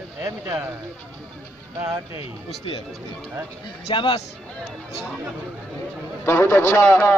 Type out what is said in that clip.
ए मिटा का हटे? कुश्ती है, कुश्ती। शाबाश। बहुत अच्छा।